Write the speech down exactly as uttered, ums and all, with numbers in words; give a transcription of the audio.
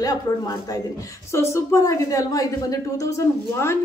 Upload ಮಾಡ್ತಾ ಇದ್ದೀನಿ. So super ಆಗಿದೆ ಅಲ್ವಾ? ಇದು ಬಂದು two thousand one.